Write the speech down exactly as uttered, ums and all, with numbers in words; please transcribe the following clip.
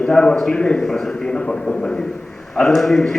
ಐದಾರು ವರ್ಷದಿಂದ ಈ ಪ್ರಶಸ್ತಿಯನ್ನು ಪಡ್ಕೊಂಡು ಬಂದಿದೆ. ಅದರಲ್ಲಿ ವಿಶೇಷ.